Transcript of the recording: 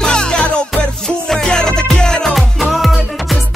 Más caro perfume. Te quiero, te quiero. More than just.